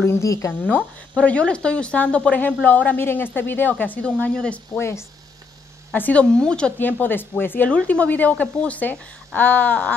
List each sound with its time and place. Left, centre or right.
0.0 s speech: left
0.5 s speech: left
4.3 s speech: centre
4.7 s speech: left
5.9 s speech: left
6.3 s speech: centre
6.8 s speech: left